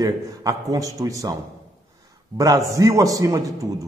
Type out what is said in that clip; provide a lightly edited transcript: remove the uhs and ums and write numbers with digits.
A Constituição. Brasil acima de tudo.